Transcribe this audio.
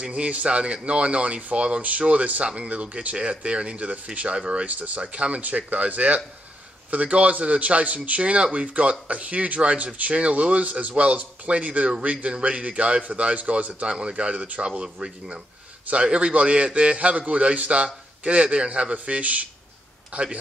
In here starting at $9.95. I'm sure there's something that'll get you out there and into the fish over Easter, so come and check those out. For the guys that are chasing tuna, we've got a huge range of tuna lures, as well as plenty that are rigged and ready to go for those guys that don't want to go to the trouble of rigging them. So everybody out there, have a good Easter, get out there and have a fish. Hope you